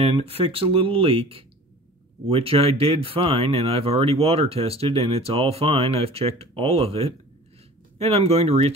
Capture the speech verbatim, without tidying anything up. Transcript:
And fix a little leak, which I did fine, and I've already water tested, and it's all fine. I've checked all of it, and I'm going to